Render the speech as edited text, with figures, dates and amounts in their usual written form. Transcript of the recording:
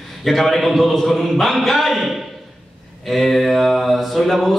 Y acabaré con todos con un Bankai. Soy la voz.